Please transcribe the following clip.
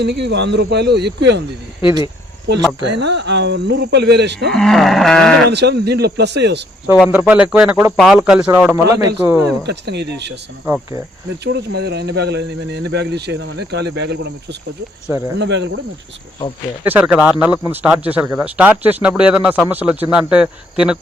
దీనికి 100 రూపాయలు ఎక్కువే ఉంది ఇది. ఇది అయినా ఆ 100 రూపాయలు వేరియేషన్ 100% దీంట్లో ప్లస్ అయ్యి వస్తుంది. సో 100 రూపాయలు ఎక్కువైనా కూడా పాలు కలిసి రావడం వల్ల మీకు ఖచ్చితంగా ఇది యూజ్ చేస్తాను. మీరు చూడొచ్చు, మా దగ్గర ఎన్ని బ్యాగులు అయినాయి, మేము ఎన్ని బ్యాగులు యూజ్ చేద్దామని ఖాళీ బ్యాగులు కూడా మీరు చూసుకోవచ్చు. ఉన్న బ్యాగులు కూడా మీరు చూసుకోవచ్చు. ఓకే, చేశారు కదా, 6 నెలలకు ముందు స్టార్ట్ చేశారు కదా, స్టార్ట్ చేసినప్పుడు ఏదైనా సమస్యలు వచ్చిందా? అంటే.